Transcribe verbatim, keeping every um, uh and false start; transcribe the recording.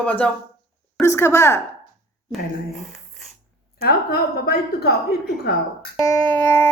বাবা যাও, নুডলস খাবা? খায় নাই। খাও খাও বাবা, একটু খাও, একটু খাও।